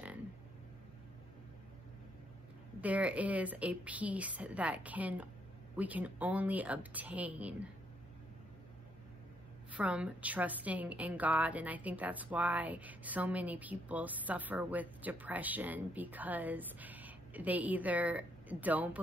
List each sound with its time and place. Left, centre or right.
2.8 s a woman's voice: centre
9.7 s a woman's voice: centre